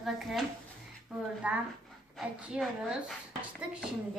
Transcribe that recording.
Bakın buradan açıyoruz. Açtık şimdi.